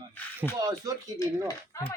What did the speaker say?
บ่เอาสุดขี้ดินโลด